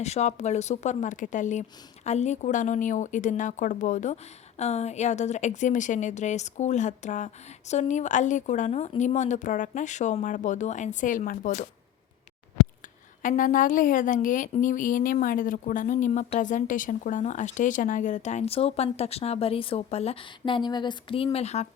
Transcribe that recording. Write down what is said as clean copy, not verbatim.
ಶಾಪ್ಗಳು, super ಮಾರ್ಕೆಟಲ್ಲಿ, ಅಲ್ಲಿ ಕೂಡ ನೀವು ಇದನ್ನು ಕೊಡ್ಬೋದು. ಯಾವುದಾದ್ರೂ ಎಕ್ಸಿಬಿಷನ್ ಇದ್ದರೆ ಸ್ಕೂಲ್ ಹತ್ತಿರ, ಸೊ ನೀವು ಅಲ್ಲಿ ಕೂಡ ನಿಮ್ಮ ಒಂದು ಪ್ರಾಡಕ್ಟ್ನ ಶೋ ಮಾಡ್ಬೋದು ಆ್ಯಂಡ್ ಸೇಲ್ ಮಾಡ್ಬೋದು. ಆ್ಯಂಡ್ ನಾನು ಆಗಲೇ ಹೇಳ್ದಂಗೆ, ನೀವು ಏನೇ ಮಾಡಿದರೂ ಕೂಡ ನಿಮ್ಮ ಪ್ರೆಸೆಂಟೇಷನ್ ಕೂಡ ಅಷ್ಟೇ ಚೆನ್ನಾಗಿರುತ್ತೆ. ಆ್ಯಂಡ್ ಸೋಪ್ ಅಂದ ತಕ್ಷಣ ಬರೀ ಸೋಪಲ್ಲ, ನಾನಿವಾಗ ಸ್ಕ್ರೀನ್ ಮೇಲೆ.